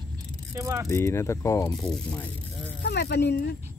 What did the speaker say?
ใช่ป่ะ ดีนะตะกร้อมผูกใหม่ ทำไมปลานิน